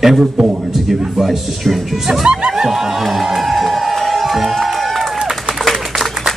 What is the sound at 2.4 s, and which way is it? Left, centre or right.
Music, right.